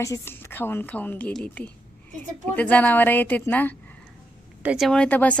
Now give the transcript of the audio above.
अशीच खाऊन खाऊन गेली ती. इथं जनावर येतात ना, त्याच्यामुळे इथं बस.